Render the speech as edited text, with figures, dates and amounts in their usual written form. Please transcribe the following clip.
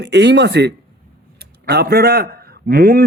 এই মাসে আপনারা মুন।